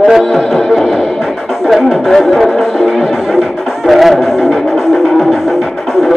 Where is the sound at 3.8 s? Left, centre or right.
Centre.